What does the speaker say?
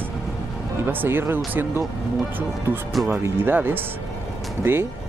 Y vas a ir reduciendo mucho tus probabilidades de